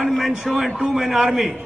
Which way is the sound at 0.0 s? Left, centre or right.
Centre.